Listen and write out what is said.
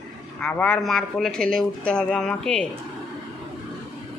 আবার মার কোলে ঠেলে উঠতে হবে আমাকে।